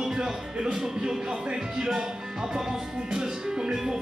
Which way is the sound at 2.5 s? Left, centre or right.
Right.